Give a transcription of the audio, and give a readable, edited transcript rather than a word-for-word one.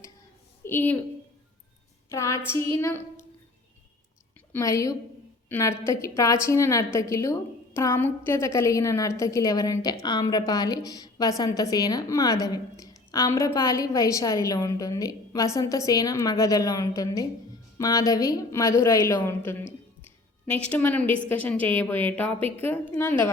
ఈ ప్రాచీన మరియు ప్రాచీన నర్తకిలు, ప్రాముఖ్యత కలిగిన నర్తకిలు ఎవరంటే ఆమ్రపాలి, వసంతసేన, మాధవి. ఆమ్రపాలి వైశాలిలో ఉంటుంది, వసంతసేన మగధలో ఉంటుంది, మాధవి మధురైలో ఉంటుంది. నెక్స్ట్ మనం డిస్కషన్ చేయబోయే టాపిక్.